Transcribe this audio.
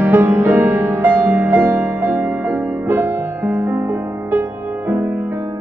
(no speech)